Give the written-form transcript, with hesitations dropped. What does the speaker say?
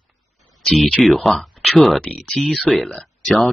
几句话彻底击碎了焦。